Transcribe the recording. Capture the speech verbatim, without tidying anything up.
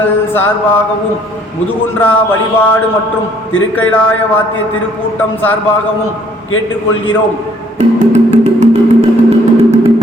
சார்பாகவும் முதுகுன்றா வழிபாடு மற்றும் திருக்கைலாய வாத்திய திருக்கூட்டம் சார்பாகவும் கேட்டுக்கொள்கிறோம்.